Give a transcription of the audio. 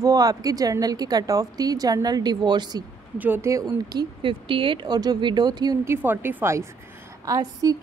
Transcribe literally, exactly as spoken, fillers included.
वो आपके जनरल की कट ऑफ थी। जनरल डिवोर्सी जो थे उनकी अट्ठावन और जो विडो थी उनकी पैंतालीस। S C.